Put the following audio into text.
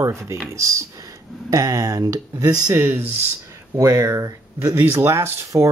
Of these. And this is where these last four.